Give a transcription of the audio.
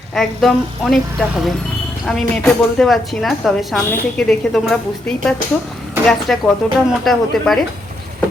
একদম অনেকটা হবে। আমি মেপে বলতে পারছি না, তবে সামনে থেকে দেখে তোমরা বুঝতেই পারছো গাছটা কতটা মোটা হতে পারে।